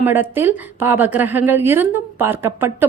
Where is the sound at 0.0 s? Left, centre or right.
Centre.